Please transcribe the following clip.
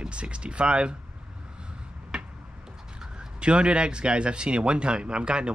65. 200x, guys. I've seen it one time. I've gotten it